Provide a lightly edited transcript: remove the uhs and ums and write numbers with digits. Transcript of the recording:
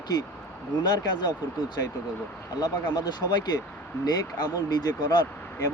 কি গুনার কাজে অপরকে উৎসাহিত করব। আল্লাহ পাক আমাদের সবাইকে নেক আমল নিজে করার।